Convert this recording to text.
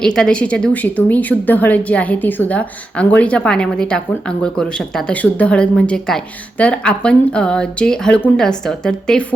एकादशीच्या दिवशी तुम्ही शुद्ध हळद जी आहे ती सुद्धा आंघोळीच्या पाण्यामध्ये टाकून आंघोळ करू शकता. आता शुद्ध हळद म्हणजे काय, तर आपण जे हळकुंड असतं तर ते.